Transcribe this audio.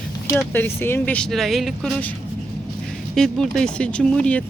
Fiyatları ise 25 lira 50 kuruş. Evet, burada ise Cumhuriyet.